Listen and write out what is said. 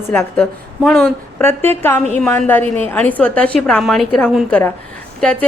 लागतं. म्हणून प्रत्येक काम इमानदारीने आणि स्वतःशी प्रामाणिक राहून करा. त्याचे.